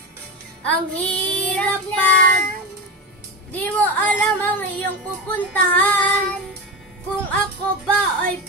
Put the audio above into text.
Ang hirap pag di mo alam ang iyong pupuntahan. Kung ako ba ay